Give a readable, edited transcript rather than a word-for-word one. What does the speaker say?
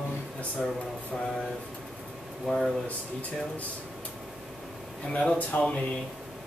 SR105 wireless details, and that'll tell me